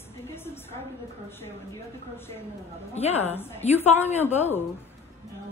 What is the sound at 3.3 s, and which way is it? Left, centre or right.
Speech, centre.